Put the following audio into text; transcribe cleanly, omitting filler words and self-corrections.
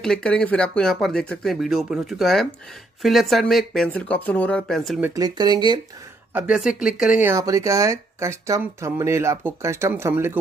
Click करेंगे, फिर आपको यहाँ पर देख सकते हैं वीडियो ओपन हो चुका है। फिर लेफ्ट साइड में एक पेंसिल का ऑप्शन हो रहा है, पेंसिल में क्लिक करेंगे। अब जैसे क्लिक करेंगे यहाँ पर लिखा है कस्टम थंबनेल, आपको कस्टम थंबनेल के